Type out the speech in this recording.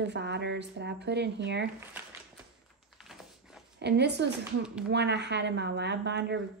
Dividers that I put in here. And this was one I had in my lab binder.